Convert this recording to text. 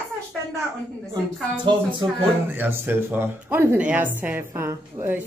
Wasserspender und ein bisschen Traubenzucker. Und ein Ersthelfer. Und ein Ersthelfer. Ich